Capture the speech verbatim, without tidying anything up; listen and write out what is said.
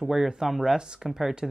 Where your thumb rests compared to